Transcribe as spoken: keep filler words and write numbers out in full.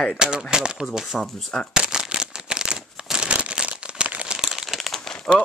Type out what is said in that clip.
I, I don't have opposable thumbs. Uh, oh.